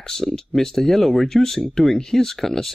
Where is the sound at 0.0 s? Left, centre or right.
Centre.